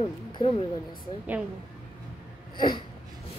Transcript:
그런 물건이었어요. 양보.